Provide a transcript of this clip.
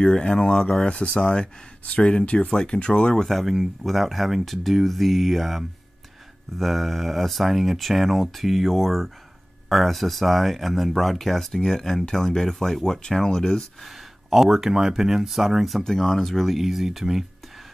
Your analog RSSI straight into your flight controller without having to do the assigning a channel to your RSSI and then broadcasting it and telling Betaflight what channel it is. All work, in my opinion. Soldering something on is really easy to me.